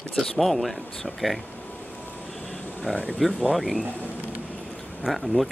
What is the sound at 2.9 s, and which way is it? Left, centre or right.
Speech, centre.